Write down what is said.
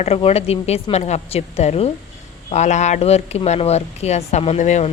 Water కూడా దింపేసి మనకు అప్పచెప్తారు. వాళ్ళ హార్డ్ వర్క్కి మన వర్క్కి సంబంధమే.